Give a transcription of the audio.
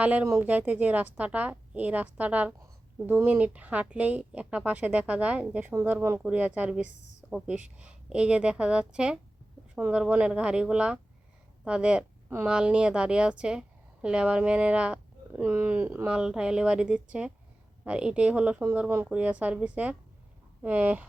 খালের মুখ যাইতে যে রাস্তাটা, এই রাস্তাটার 2 মিনিট হাঁটলেই একটা পাশে দেখা যায় যে সুন্দরবন courier service office. এই যে দেখা যাচ্ছে সুন্দরবনের গাড়িগুলা তাদের মাল নিয়ে দাঁড়িয়ে আছে, লেবার ম্যানেরা মাল ডেলিভারি দিচ্ছে। আর এটাই হলো সুন্দরবন কুরিয়ার সার্ভিসের।